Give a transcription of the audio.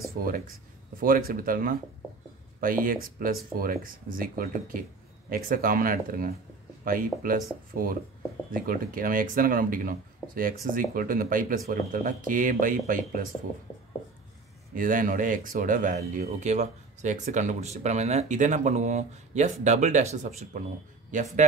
4x. 4x எப்படி தரணும்னா pi x plus 4x is equal to k. எக்ஸை காமனாக எடுத்துருங்க. Pi plus 4 is equal to k. நம்ம X தானே கண்டுபிடிக்கணும். So x is equal to இந்த by plus four எடுத்தோம்னா k by pi plus 4. இதுதான் என்னோட எக்ஸோட வேல்யூ, ஓகேவா? ஸோ எக்ஸ் கண்டுபிடிச்சி இப்போ நம்ம இதை என்ன பண்ணுவோம்? எஃப் டபுள் டேஷை சப்ஸ்டியூட் பண்ணுவோம். எஃப்.